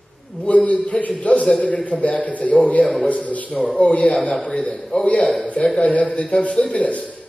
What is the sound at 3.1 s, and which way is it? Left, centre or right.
A man's voice, left.